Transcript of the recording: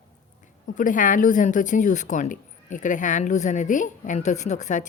ఇప్పుడు hand loose ఎంత వచ్చింది చూసుకోండి. ఇక్కడ హ్యాండ్ లూజ్ అనేది ఎంత వచ్చింది ఒకసారి.